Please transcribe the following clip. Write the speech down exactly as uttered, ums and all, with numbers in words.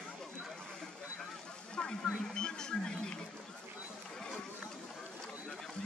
Five minutes remaining.